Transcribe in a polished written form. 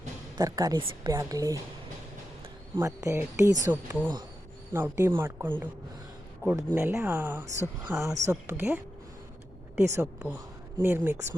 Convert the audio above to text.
ತರಕಾರಿ ಸಿಪ್ಪೆ ಆಗಲಿ, ಮತ್ತು ಟೀ ಸೊಪ್ಪು, ನಾವು ಟೀ ಮಾಡಿಕೊಂಡು ಕುಡಿದ್ಮೇಲೆ ಆ ಸೊಪ್ಪಿಗೆ ಟೀ ಸೊಪ್ಪು ನೀರು ಮಿಕ್ಸ್.